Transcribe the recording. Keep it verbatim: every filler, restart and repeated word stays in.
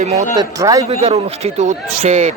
এই মুহূর্তে ট্রাইব্রেকার অনুষ্ঠিত হচ্ছে।